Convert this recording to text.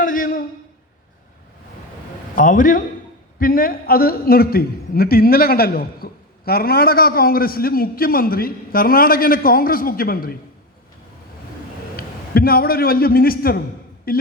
ചെയ്യുന്നത്? അവർ പിന്നെ അത് നിർത്തി. എന്നിട്ട് ഇന്നലെ കണ്ടല്ലോ, കർണാടക കോൺഗ്രസ്സിൽ മുഖ്യമന്ത്രി, കർണാടകയിലെ കോൺഗ്രസ് മുഖ്യമന്ത്രി, പിന്നെ അവിടെ ഒരു വലിയ മിനിസ്റ്ററും. ഇല്ല.